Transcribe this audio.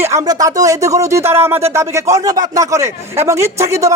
আমরা তাতেও এতে করে যদি তারা আমাদের দাবিকে কর্ণপাত না করে এবং ইচ্ছাকৃত।